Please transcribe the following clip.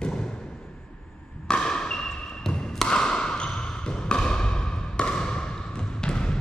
(no speech)